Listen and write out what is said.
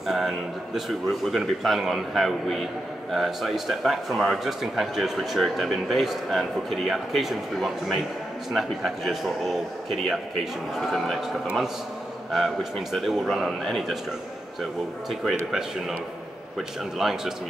And this week we're going to be planning on how we slightly step back from our existing packages, which are Debian-based, and for KDE applications, we want to make Snappy packages for all KDE applications within the next couple of months, which means that it will run on any distro. So it will take away the question of which underlying system.